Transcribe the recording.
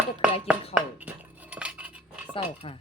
บักเขือกินข้าวเช้าค่ะ